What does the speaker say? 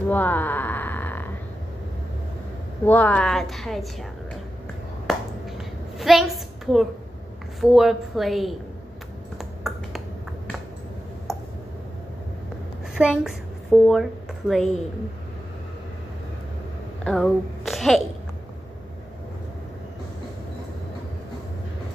哇哇，太强了！Thanks for playing. Thanks for playing. Okay.